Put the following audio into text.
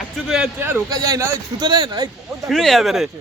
তো যাচ্ছে আর রোকা যায় না, ছুতে দেয় না, ছিঁড়ে যাবে রে।